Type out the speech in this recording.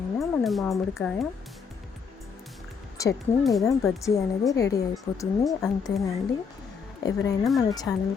మన మామిడికాయ చట్నీ లేదా బజ్జీ అనేది రెడీ అయిపోతుంది. అంతేనండి. ఎవరైనా మన ఛానల్.